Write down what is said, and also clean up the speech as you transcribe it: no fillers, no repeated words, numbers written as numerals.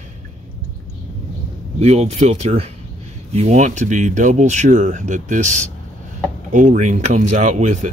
The old filter. You want to be double sure that this O-ring comes out with it.